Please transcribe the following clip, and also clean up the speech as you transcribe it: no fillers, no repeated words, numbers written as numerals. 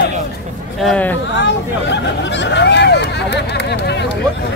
เออ